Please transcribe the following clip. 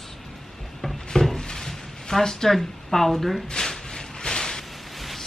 Custard powder.